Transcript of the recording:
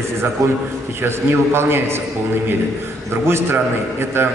Если закон сейчас не выполняется в полной мере. С другой стороны, это